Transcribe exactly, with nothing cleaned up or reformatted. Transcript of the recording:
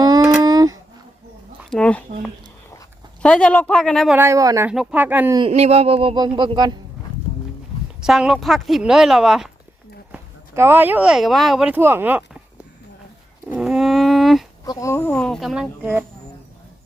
ม เนาะ ใช้จะลกพักกันนะบ่ได้บ่นะลกพักอันนี้บ่บ่บ่เบิ่งเบิ่งก่อน สั่งลกพักถิ่มเลยเหรอวะ ก็ว่าอยู่เอ่ยก็มาก็บ่ได้ท่วงเนาะ อืม กกมะฮุงกำลังเกิด